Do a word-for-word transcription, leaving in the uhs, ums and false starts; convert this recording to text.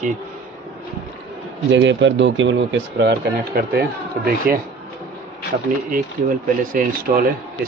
की जगह पर दो केबल को किस प्रकार कनेक्ट करते हैं। तो देखिए, अपनी एक केबल पहले से इंस्टॉल है। इस।